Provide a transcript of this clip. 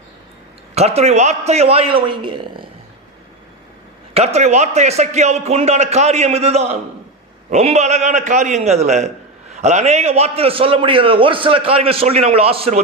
கர்த்தருடைய வார்த்தையை வாயில வைங்க. கர்த்தருடைய வார்த்தை எசேக்கியாவுக்கு உண்டான காரியம் இதுதான். ரொம்ப அழகான காரியங்க. அதுல அநேக வார்த்தைகள் சொல்ல முடியாது. ஒரு சில காரியங்கள் சொல்லி நான் உங்களை ஆசீர்வதிக்கிறேன்.